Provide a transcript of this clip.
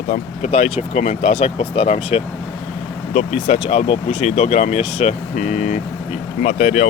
Tam pytajcie w komentarzach, postaram się dopisać albo później dogram jeszcze materiał.